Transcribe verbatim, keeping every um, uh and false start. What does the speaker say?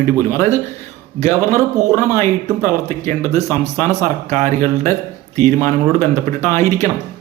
വേണ്ടി പോലും, അതായത് ഗവർണർ പൂർണ്ണമായിട്ടും പ്രവർത്തിക്കേണ്ടത് സംസ്ഥാന സർക്കാരുകളുടെ തീരുമാനങ്ങളോട് ബന്ധപ്പെട്ടിട്ടായിരിക്കണം.